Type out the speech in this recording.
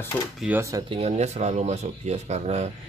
Masuk BIOS, settingannya selalu masuk BIOS karena